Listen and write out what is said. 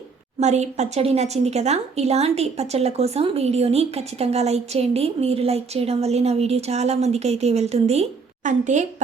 మరి పచ్చడి నచ్చింది కదా, ఇలాంటి పచ్చళ్ళ కోసం వీడియోని ఖచ్చితంగా లైక్ చేయండి. మీరు లైక్ చేయడం వల్లే నా వీడియో చాలా మందికి అయితే వెళ్తుంది. అంతే.